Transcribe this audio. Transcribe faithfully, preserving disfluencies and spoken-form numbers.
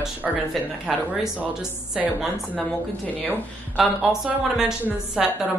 Are gonna fit in that category, so I'll just say it once and then we'll continue. Um, also, I wanna mention the set that I'm